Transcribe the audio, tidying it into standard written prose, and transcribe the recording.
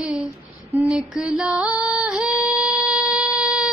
निकला है।